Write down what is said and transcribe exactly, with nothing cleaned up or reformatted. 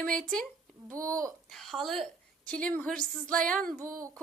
Mehmet'in bu halı kilim hırsızlayan bu.